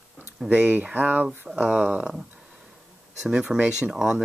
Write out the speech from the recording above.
They have some information on